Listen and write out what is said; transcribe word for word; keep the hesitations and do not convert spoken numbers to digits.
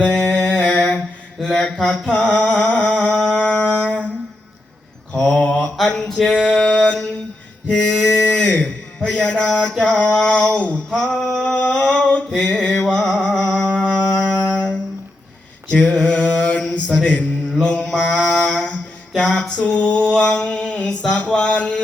ลและคาถา ขออัญเชิญเทพพยดาเจ้าท้าวเทวา เชิญเสด็จลงมาจากสวงสวรรค์